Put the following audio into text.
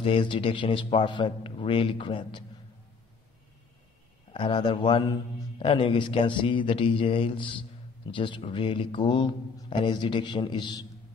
The edge detection is perfect, really great. Another one, and you guys can see the details, just really cool, and edge detection is